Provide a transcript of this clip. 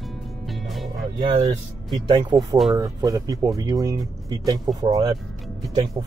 You know, yeah, there's be thankful for the people viewing. Be thankful for all that. Be thankful.